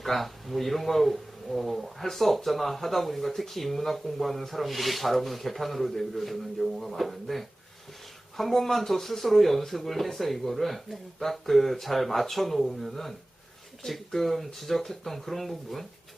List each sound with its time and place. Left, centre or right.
0.0 s speech: centre